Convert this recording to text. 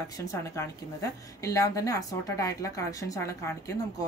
Collections ആണ് കാണിക്കുന്നത്. എല്ലാം തന്നെ അസോർട്ടഡ് ആയിട്ടുള്ള കളക്ഷൻസ് ആണ് കാണിക്കുന്നത്. നമുക്ക്.